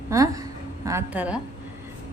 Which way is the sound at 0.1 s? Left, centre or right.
Centre.